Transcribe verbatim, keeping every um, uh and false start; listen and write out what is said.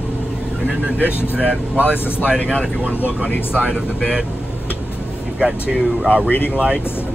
And in addition to that, while this is sliding out, if you want to look on each side of the bed, you've got two uh, reading lights.